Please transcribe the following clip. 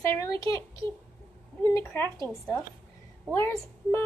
I really can't keep doing the crafting stuff. Where's my